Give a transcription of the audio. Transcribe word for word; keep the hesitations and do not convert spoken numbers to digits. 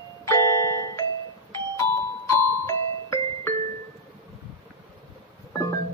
(no speech)